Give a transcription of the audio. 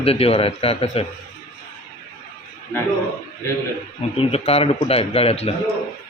पद्धतीवर आहेत का कसं? नाही, रेग्युलर. मग तुमचं कार्ड कुठं आहे गळ्यातलं?